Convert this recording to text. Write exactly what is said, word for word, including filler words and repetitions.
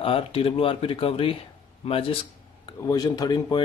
T W R P recovery, Magisk version thirteen.